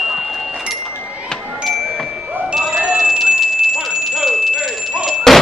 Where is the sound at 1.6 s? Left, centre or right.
Centre.